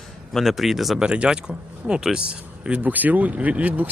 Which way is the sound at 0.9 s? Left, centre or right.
Centre.